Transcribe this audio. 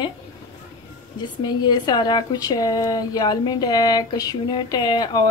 जिसमें ये सारा कुछ है, ये आलमंड है, कशूनट है और।